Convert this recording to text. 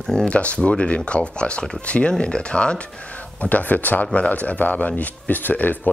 Das würde den Kaufpreis reduzieren, in der Tat. Und dafür zahlt man als Erwerber nicht bis zu 11%